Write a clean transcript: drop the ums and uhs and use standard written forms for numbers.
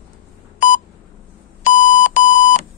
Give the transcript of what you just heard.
(no speech)